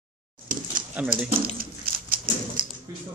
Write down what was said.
I'm ready.